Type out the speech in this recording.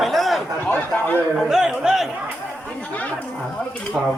ไปเลย เอาเลย เอาเลย เอาเลย